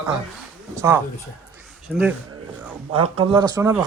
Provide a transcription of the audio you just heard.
Sağ ol. Şimdi ayakkabılara sonra bak.